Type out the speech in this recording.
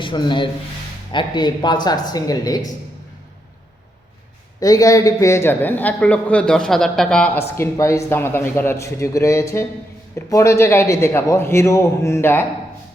শূন্যের একটি Pulsar single disc. এই গাড়িটি পেয়ে যাবেন 1,10,000 টাকা আস্কিং প্রাইস, দামাদামি করার সুযোগ রয়েছে। এরপরে যে গাড়িটি দেখাবো, হিরো হুন্ডা।